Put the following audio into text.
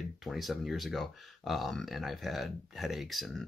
27 years ago, and I've had headaches and